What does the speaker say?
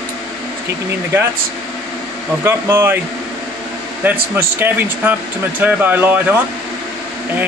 It's kicking me in the guts. I've got my, that's my scavenge pump to my turbo light on.